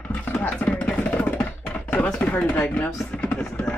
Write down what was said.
So that's very difficult. So it must be hard to diagnose because of that.